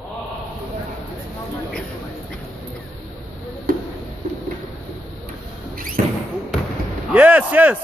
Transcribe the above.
Yes, yes.